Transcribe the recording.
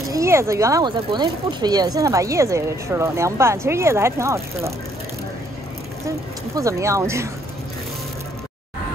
叶子，原来我在国内是不吃叶子，现在把叶子也给吃了，凉拌。其实叶子还挺好吃的，这不怎么样，我觉得。